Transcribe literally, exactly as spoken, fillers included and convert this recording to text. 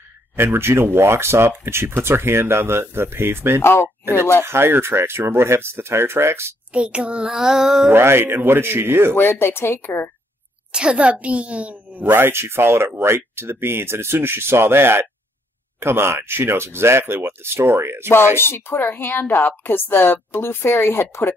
And Regina walks up and she puts her hand on the, the pavement. And Oh, here, the let tire tracks. Remember what happens to the tire tracks? They glow. Right. And what did she do? Where'd they take her? To the beans. Right. She followed it right to the beans. And as soon as she saw that, come on, she knows exactly what the story is, right? Well, she put her hand up because the blue fairy had put a